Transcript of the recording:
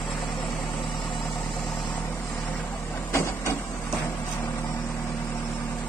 (no speech)